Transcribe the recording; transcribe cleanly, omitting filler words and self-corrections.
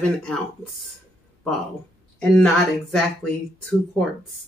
Ounce bottle and not exactly 2 quarts.